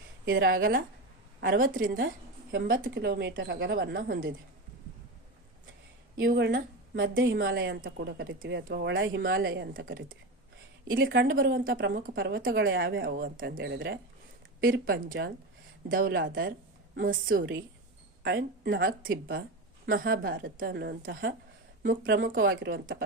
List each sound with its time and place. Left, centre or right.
0.3 s a woman's voice: right
6.1 s a woman's voice: right
10.9 s speech: right
13.6 s a woman's voice: right
16.1 s a woman's voice: right